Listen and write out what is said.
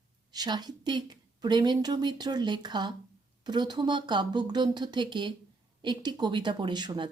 সাহিত্যিক প্রেমেন্দ্র মিত্রর লেখা প্রথমা কাব্যগ্রন্থ থেকে একটি কবিতা পড়ে শোনাচ্ছি।